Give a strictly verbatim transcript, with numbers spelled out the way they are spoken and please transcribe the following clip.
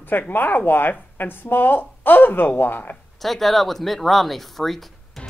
Protect my wife and small other wife. Take that up with Mitt Romney, freak.